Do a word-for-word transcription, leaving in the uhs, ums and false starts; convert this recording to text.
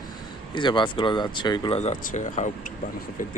এই যে বাসগুলো যাচ্ছে, ওইগুলো যাচ্ছে হাউপ্ট বানহোফের।